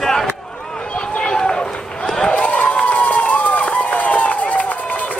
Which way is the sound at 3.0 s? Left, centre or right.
Left.